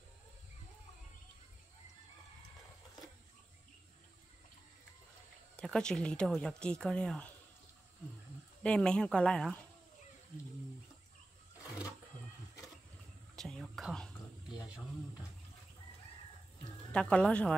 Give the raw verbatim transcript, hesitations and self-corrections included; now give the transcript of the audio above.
Chả có chỉ lý đâu giờ kia có đấy à. Đây mấy hôm qua lại hả? Chả có không. Ta có lo rồi.